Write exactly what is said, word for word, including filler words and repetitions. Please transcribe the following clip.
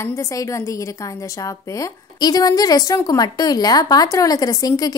அந்த சைடு வந்து இருக்கான் இந்த ஷாப்பு. இது வந்து ரெஸ்ட் ரூம்க்கு மட்டும் இல்லை, பாத்திரம் விளக்குற சிங்க்கு.